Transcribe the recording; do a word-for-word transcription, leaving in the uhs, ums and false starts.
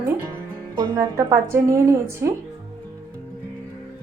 আমি অন্য একটা পাত্রে নিয়ে নিয়েছি।